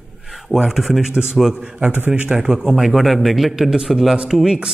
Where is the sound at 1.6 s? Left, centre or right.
Right.